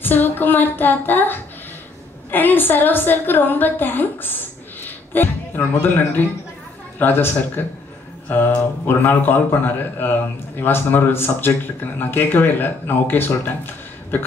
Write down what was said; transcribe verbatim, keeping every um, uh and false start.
சிவகுமார் தாத்தா அண்ட் சரோவ் சாருக்கு ரொம்ப thanks. என்னோட முதல் நன்றி ராஜா சாருக்கு. ஒரு நாள் கால் பண்ணார், நிவாஸ் இந்த மாதிரி ஒரு சப்ஜெக்ட் இருக்குன்னு. நான் கேட்கவே இல்லை, நான் ஓகே சொல்லிட்டேன்.